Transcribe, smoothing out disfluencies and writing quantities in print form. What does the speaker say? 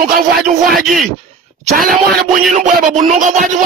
Mvuadi mvuadi. Tshala Muana, bunyinu buebe bununka mvuadi.